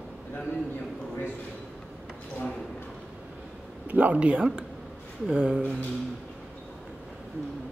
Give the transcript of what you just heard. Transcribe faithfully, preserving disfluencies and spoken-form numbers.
Dan nia progresso. Lau diak. Uh,